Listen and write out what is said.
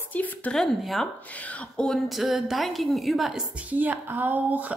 Tief drin, ja. Und dein Gegenüber ist hier auch